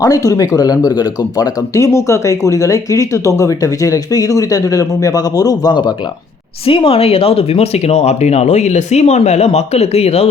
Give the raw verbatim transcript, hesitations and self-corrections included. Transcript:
அனைத்து உரிமை குரல் நண்பர்களுக்கும் வணக்கம். திமுக கைக்கூலிகளை கிழித்து தொங்கவிட்ட விஜயலட்சுமி, இது குறித்த இந்த வீடியோல முழுமையாக பார்க்க போறோம். வாங்க பார்க்கலாம். சீமானை ஏதாவது விமர்சிக்கணும் அப்படின்னாலோ இல்லை சீமான் மேல மக்களுக்கு ஏதாவது